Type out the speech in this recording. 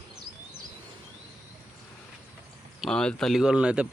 మనం అయితే తల్లిగోళ్ళను అయితే.